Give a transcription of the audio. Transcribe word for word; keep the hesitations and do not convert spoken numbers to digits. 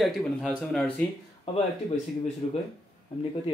Active हुन थाल्छ उनीहरू चाहिँ। अब एक्टिभ भइसकेपछि रुक है, हामीले कति।